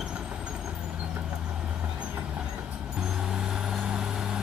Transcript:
(no speech)